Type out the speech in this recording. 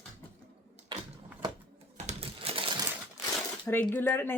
Regular.